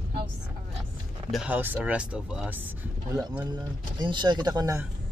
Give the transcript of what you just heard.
House arrest. The house arrest of us. Wala man lang. Ayun siya, kita ko na.